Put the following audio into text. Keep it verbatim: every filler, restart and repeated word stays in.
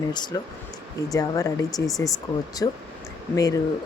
మినిట్స్లో ఈ Java ready చేసేసుకోవచ్చు మీరు.